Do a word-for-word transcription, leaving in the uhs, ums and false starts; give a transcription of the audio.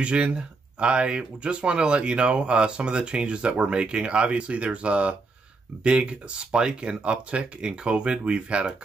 I just want to let you know uh, some of the changes that we're making. Obviously, there's a big spike and uptick in COVID. We've had a